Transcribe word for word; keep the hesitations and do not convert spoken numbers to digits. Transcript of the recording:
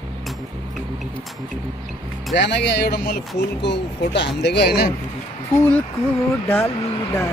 जान कि एउटा मैले फुलको फोटो हानिदिएको होइन। फुलको डाली।